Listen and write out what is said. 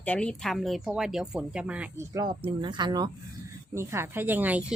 จะรีบทำเลยเพราะว่าเดี๋ยวฝนจะมาอีกรอบนึงนะคะเนาะ นี่ค่ะ ถ้ายังไง